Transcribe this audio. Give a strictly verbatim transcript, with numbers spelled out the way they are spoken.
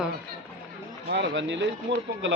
महाराजांनी लई मोरपंख.